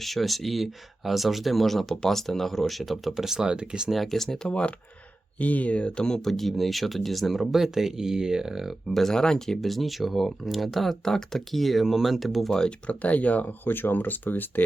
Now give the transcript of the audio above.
Щось, і завжди можна попасти на гроші. Тобто присилають якийсь неякісний товар і тому подібне. І що тоді з ним робити, і без гарантії, без нічого. Да, так, такі моменти бувають. Проте я хочу вам розповісти.